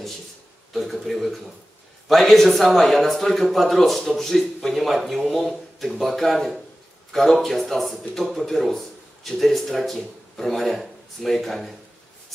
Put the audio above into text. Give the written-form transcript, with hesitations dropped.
Только привыкну. Пойми же сама, я настолько подрос, чтоб жизнь понимать не умом, так боками. В коробке остался пяток папирос, 4 строки про моря с маяками.